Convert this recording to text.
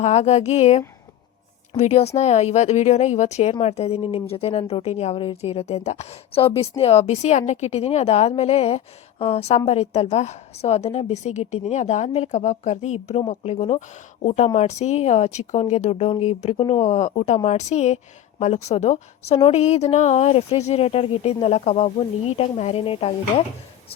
ಹಾಗಾಗಿ ವೀಡಿಯೋನ ಇವತ್ತು ಶೇರ್ ಮಾಡ್ತಾಯಿದ್ದೀನಿ ನಿಮ್ಮ ಜೊತೆ, ನನ್ನ ರೊಟೀನ್ ಯಾವ ರೀತಿ ಇರುತ್ತೆ ಅಂತ. ಸೊ ಬಿಸಿ ಬಿಸಿ ಅನ್ನಕ್ಕೆ ಇಟ್ಟಿದ್ದೀನಿ. ಅದಾದಮೇಲೆ ಸಾಂಬಾರು ಇತ್ತಲ್ವ, ಸೊ ಅದನ್ನು ಬಿಸಿಗಿಟ್ಟಿದ್ದೀನಿ. ಅದಾದಮೇಲೆ ಕಬಾಬ್ ಕರ್ದು ಇಬ್ಬರು ಮಕ್ಳಿಗೂ ಊಟ ಮಾಡಿಸಿ, ಚಿಕ್ಕವನಿಗೆ ದೊಡ್ಡವನಿಗೆ ಇಬ್ರಿಗೂ ಊಟ ಮಾಡಿಸಿ ಮಲಗಿಸೋದು. ಸೊ ನೋಡಿ, ಇದನ್ನು ರೆಫ್ರಿಜಿರೇಟರ್ಗೆ ಇಟ್ಟಿದ್ನಲ್ಲ ಕಬಾಬು, ನೀಟಾಗಿ ಮ್ಯಾರಿನೇಟ್ ಆಗಿದೆ.